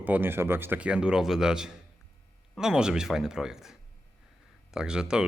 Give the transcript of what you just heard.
Podnieść albo jakiś taki endurowy dać. No może być fajny projekt. Także to